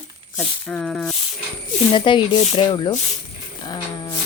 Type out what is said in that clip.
ഇന്നത്തെ വീഡിയോ ഇത്രയേ ഉള്ളൂ.